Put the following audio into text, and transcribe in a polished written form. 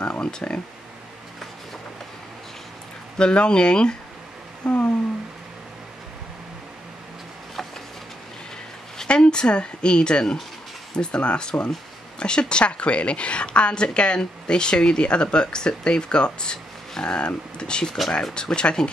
That one too. The Longing. Oh. Enter Eden is the last one. I should check really. And again, they show you the other books that they've got, that she's got out, which I think